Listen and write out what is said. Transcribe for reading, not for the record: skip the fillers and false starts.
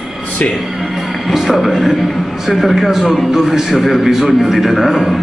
Sì. Sta bene. Se per caso dovessi aver bisogno di denaro,